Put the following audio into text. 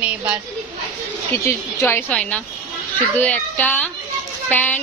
এবার কিছু চয়েস হয় না, শুধু একটা প্যান্ট।